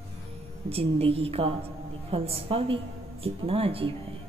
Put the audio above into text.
जिंदगी का फ़लसफ़ा भी कितना अजीब है।